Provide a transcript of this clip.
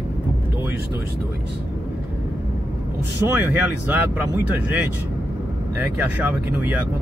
222. Um sonho realizado para muita gente, né, que achava que não ia acontecer.